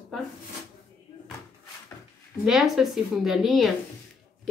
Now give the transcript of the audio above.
Opa. Nessa segunda linha,